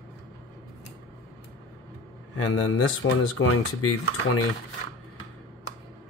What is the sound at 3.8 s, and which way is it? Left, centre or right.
Speech, left.